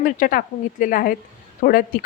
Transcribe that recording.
मिरच्या टाकून घेतलेल्या आहेत. थोड्या तिखट.